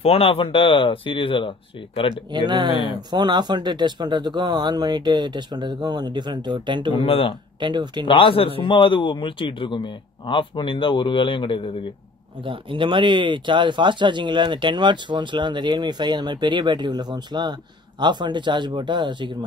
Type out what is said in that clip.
Phone off பண்ணிட்டா சீரியஸாடா Sri correct. ஏன்னா phone off பண்ணிட்டு டெஸ்ட் பண்றதுக்கும் ஆன் பண்ணிட்டு டெஸ்ட் பண்றதுக்கும் கொஞ்சம் டிஃபரெண்ட். 10 to உண்மைதான். 10 to 15. ப்ராசர் சும்மாவது முழிச்சுக்கிட்டு இருக்குமே, ஆஃப் பண்ணியிருந்தா ஒரு வேலையும் கிடையாது அதுக்கு. அதான் இந்த மாதிரி ஃபாஸ்ட் சார்ஜிங்ல அந்த 10 வாட்ஸ் ஃபோன்ஸ்லாம், அந்த Realme 5 அந்த மாதிரி பெரிய பேட்டரி உள்ள ஃபோன்ஸ்லாம் ஆஃப் பண்ணிட்டு சார்ஜ் போட்டால் சீக்கிரமா.